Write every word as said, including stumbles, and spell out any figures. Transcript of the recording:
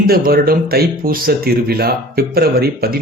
இந்த வருடம் தைப்பூச திருவிழா பிப்ரவரி.